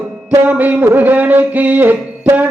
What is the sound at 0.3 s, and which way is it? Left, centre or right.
Music, right.